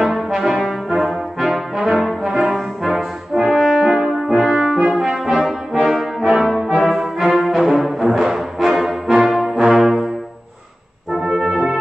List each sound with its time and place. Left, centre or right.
0.0 s brass instrument: centre
3.8 s french horn: centre
4.6 s brass instrument: centre
4.9 s brass instrument: centre
11.2 s brass instrument: centre